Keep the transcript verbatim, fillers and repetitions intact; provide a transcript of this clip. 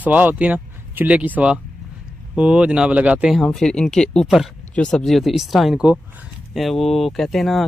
सवा होती है ना, चूल्हे की सवा, वो जनाब लगाते हैं हम। फिर इनके ऊपर जो सब्ज़ी होती है इस तरह इनको वो कहते हैं ना।